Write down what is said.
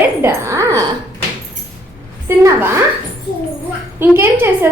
బ్రెడ్డా? తిన్నావా? ఇంకేం చేసావు?